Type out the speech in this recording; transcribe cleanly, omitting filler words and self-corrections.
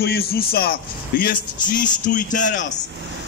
Jezusa jest dziś, tu i teraz.